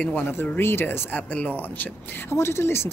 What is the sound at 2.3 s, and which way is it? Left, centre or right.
Speech, left.